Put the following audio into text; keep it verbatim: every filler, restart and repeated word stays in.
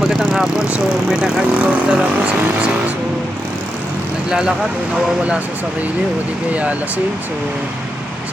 Magandang hapon. So may naka-encounter ako sa G C. So naglalakad o nawawala sa sarili o di kaya lasing. So.